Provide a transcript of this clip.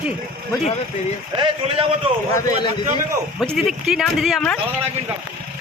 বলছি চলে যাবো তো। বলছি দিদি, কি নাম দিদি আপনার?